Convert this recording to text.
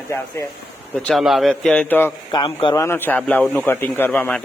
મજા આવશે. તો ચાલો, હવે અત્યારે તો કામ કરવાનું છે આ બ્લાઉઝનું કટિંગ કરવા માટે.